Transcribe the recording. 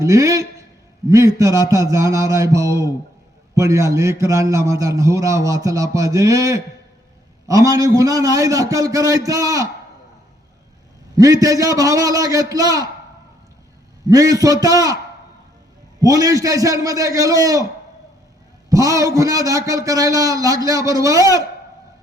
लागली. मी तर आता जाणार आहे भाऊ, पण या लेकरांना माझा नवरा वाचला पाहिजे. आम्हाला गुन्हा नाही दाखल करायचा. मी त्याच्या भावाला घेतला, मी स्वतः पोलीस स्टेशन मध्ये गेलो. भाव गुन्हा दाखल करायला लागल्याबरोबर.